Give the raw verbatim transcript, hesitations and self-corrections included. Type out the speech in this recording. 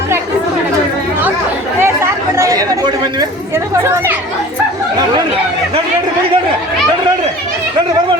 ನಡ್ರಿ ನಡ್ರಿ ನಡ್ರಿ ನಡ್ರಿ ನಡ್ರಿ ನಡ್ರಿ ನಡ್ರಿ ಬರ್ಬಾರ್ದು.